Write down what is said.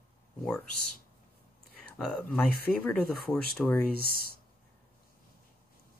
worse. My favorite of the four stories.